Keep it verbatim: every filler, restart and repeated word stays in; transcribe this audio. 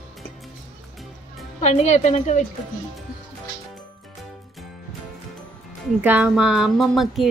పండుగ అయిపోయినాక పెట్టుకుంటున్నాను. ఇంకా మా అమ్మమ్మకి.